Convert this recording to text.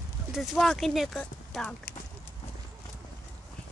Just walking the dog.